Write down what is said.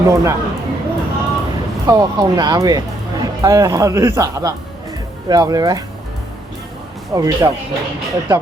นนท์อ่ะ เข้าห้องน้ำเว้ย ไอ้โดยสารอ่ะ ไปทำเลยไหม เอามือจับ จับ